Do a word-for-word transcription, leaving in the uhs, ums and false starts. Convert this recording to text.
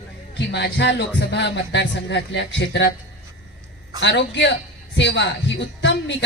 की माझ्या लोकसभा मतदारसंघातल्या क्षेत्रात आरोग्य सेवा ही उत्तम मी.